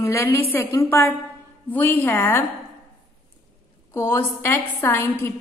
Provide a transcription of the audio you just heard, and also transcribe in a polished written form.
Similarly, second part we have cos x sin theta.